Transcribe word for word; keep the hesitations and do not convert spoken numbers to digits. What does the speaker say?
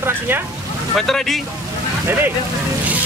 Aksinya? Fighter ready? Ready.